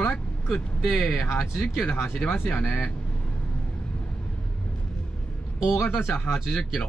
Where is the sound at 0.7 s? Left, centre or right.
Centre.